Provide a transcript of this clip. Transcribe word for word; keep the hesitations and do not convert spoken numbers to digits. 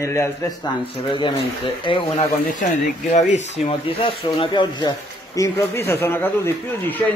Nelle altre stanze praticamente è una condizione di gravissimo disastro, una pioggia improvvisa, sono caduti più di cento.